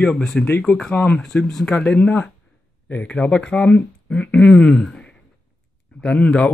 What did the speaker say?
Hier ein bisschen Dekokram, Simpson-Kalender, Knabberkram. Dann da